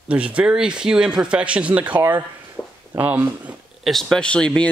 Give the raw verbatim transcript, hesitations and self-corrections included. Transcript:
There's very few imperfections in the car, um, especially being